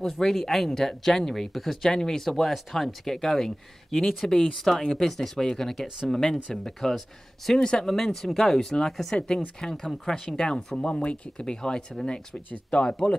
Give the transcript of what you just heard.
Was really aimed at January, because January is the worst time to get going. You need to be starting a business where you're going to get some momentum, because as soon as that momentum goes, and like I said, things can come crashing down from one week, it could be high to the next, which is diabolical.